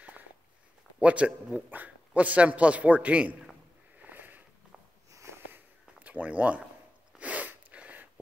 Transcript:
What's it? What's 7 plus 14? 21.